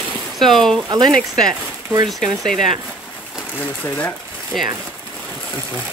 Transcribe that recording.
So a Lenox set. We're just going to say that. You're going to say that? Yeah.